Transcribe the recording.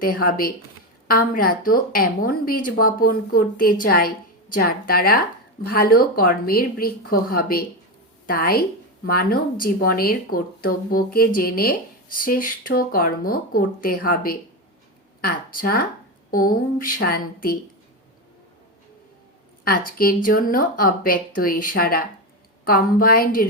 হবে। আমরা তো এমন বীজ বপন করতে চাই যার দ্বারা ভালো কর্মের বৃক্ষ হবে। তাই মানব জীবনের কর্তব্যকে জেনে শ্রেষ্ঠ কর্ম করতে হবে। আচ্ছা, ওম শান্তি। আজকের জন্য অব্যক্ত ইশারা, কম্বাইন্ড।